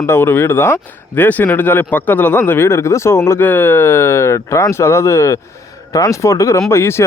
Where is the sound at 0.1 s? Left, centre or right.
Left.